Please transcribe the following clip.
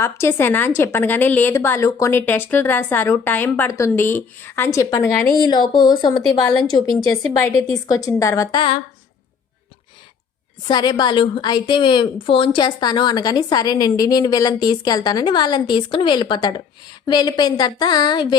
చేశానా అని చెప్పాను కానీ లేదు బాలు, కొన్ని టెస్టులు రాశారు, టైం పడుతుంది అని చెప్పాను. కానీ ఈ లోపు సుమతి వాళ్ళని చూపించేసి బయటకు తీసుకొచ్చిన తర్వాత సరే బాలు అయితే ఫోన్ చేస్తాను అనగాని సరేనండి నేను వీళ్ళని తీసుకెళ్తానని వాళ్ళని తీసుకుని వెళ్ళిపోతాడు. వెళ్ళిపోయిన తర్వాత.